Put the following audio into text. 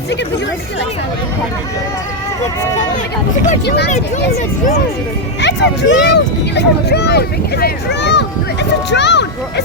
It's a drone! It's a drone! It's a drone! It's a drone!